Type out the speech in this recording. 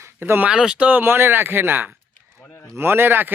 কিন্তু মানুষ তো মনে রাখে না, মনে রাখে।